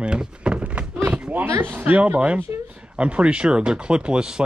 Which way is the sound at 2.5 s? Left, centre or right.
Right.